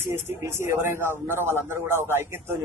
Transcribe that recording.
ST, BC ఎవరైనా ఉన్నారో వాళ్ళందరూ కూడా ఒక ఐక్యతతో.